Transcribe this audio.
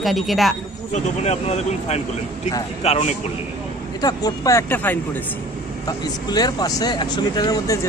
আধিকারিকেরা। দোকানে আপনারা দেখুন ফাইন করলেন, ঠিক কি কারণে করলেন? এটা কোটপা একটা ফাইন করেছি। তা স্কুলের পাশে 100 মিটারের মধ্যে যে